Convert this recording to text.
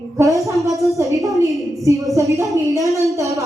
खरं सांगायचं, संविधान लिहिल्यानंतर.